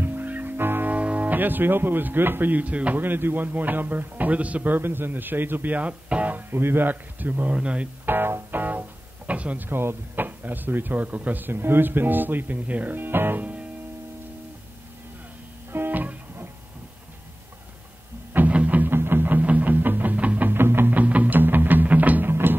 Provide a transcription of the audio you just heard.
Yes, we hope it was good for you too. We're going to do one more number. We're the Suburbans and the Shades will be out. We'll be back tomorrow night. This one's called Ask the Rhetorical Question, Who's Been Sleeping Here?